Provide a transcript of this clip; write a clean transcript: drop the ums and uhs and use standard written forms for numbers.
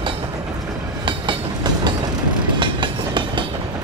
(no speech)